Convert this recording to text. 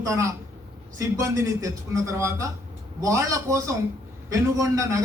తన సిబ్బందిని తెచ్చుకున్న తర్వాత వాళ్ళ కోసం పెనుగొండ.